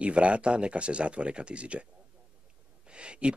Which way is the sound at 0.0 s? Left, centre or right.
Right.